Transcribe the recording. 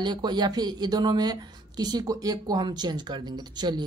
को, या फिर ये दोनों में किसी को एक को हम चेंज कर देंगे। तो चलिए।